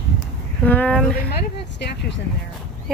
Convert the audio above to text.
They might have had statues in there.